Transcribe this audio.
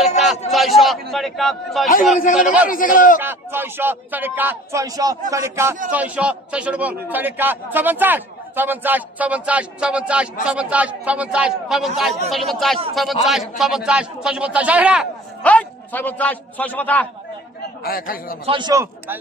600, 600, 600, 600, 600, 600, 600, 600, 600, 650, 650, 650, 650, 650, 650, 650, 650, 650, 650, 650, 650, 650, 600।